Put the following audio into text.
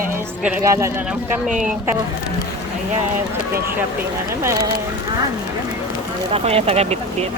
Guys, gala-gala na naman kami. Ayan, shopping-shopping na naman. Ayan, ako yung taga-bit-bit.